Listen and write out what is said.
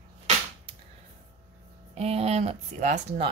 And let's see, last but not